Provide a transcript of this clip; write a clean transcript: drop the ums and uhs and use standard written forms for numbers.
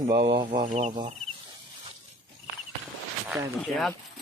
บ่ บ่ บ่ บ่ บ่ ใช่ โอเคครับ